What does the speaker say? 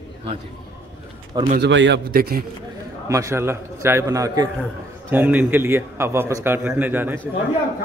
हाँ जी, और मंजू भाई आप देखें माशाल्लाह चाय बना के मोमिनीन के लिए आप वापस कार्ट रखने जा रहे हैं।